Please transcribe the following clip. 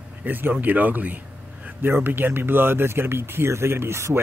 It's going to get ugly. There will begin to be blood, there's going to be tears, there's going to be sweat.